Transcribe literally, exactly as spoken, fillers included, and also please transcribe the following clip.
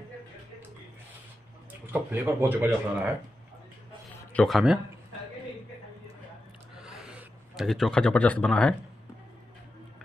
उसका फ्लेवर बहुत ज़बरदस्त आ रहा है चोखा में। देखिए चोखा ज़बरदस्त बना है।